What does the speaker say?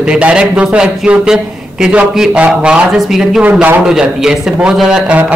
होते हैं। डायरेक्ट दोस्तों एक्चुअली होते हैं कि जो आपकी आवाज़ है स्पीकर की वो लाउड हो जाती है, इससे बहुत ज़्यादा।